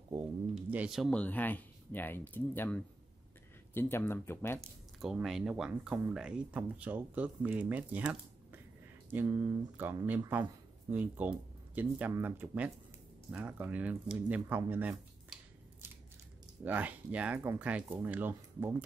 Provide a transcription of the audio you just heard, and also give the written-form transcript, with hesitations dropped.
Cuộn dây số 12 dài 950 m. Cuộn này nó vẫn không để thông số cước mm gì hết, nhưng còn niêm phong nguyên cuộn 950 m. Đó, còn niêm phong nha anh em. Rồi giá công khai cuộn này luôn.